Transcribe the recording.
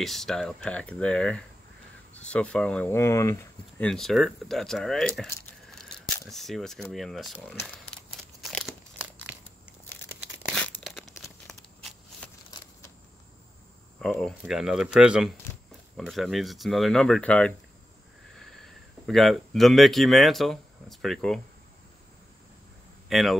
Style pack there. So far only one insert, but that's all right. Let's see what's going to be in this one. Uh-oh, we got another Prizm. Wonder if that means it's another numbered card. We got the Mickey Mantle. That's pretty cool. And a